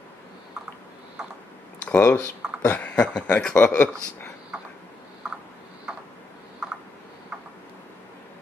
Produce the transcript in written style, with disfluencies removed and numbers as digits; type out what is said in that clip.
Close. Close.